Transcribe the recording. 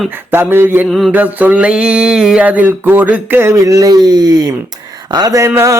தமிழ் என்ற சொல்லை அதில் கொடுக்கவில்லை. அதனால்.